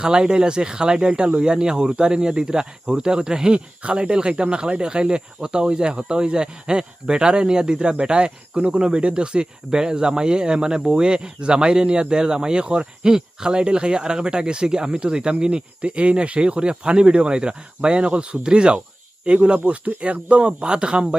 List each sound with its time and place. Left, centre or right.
0.0 s speech: centre